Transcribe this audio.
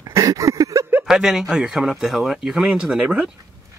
Hi, Vinny. Oh, you're coming up the hill. You're coming into the neighborhood?